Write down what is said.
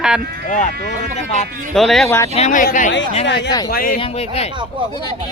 พัน เออ ตัวละจักบาท ตัวละจักบาท ย่างไปใกล้ ย่างไปใกล้ ย่างไปใกล้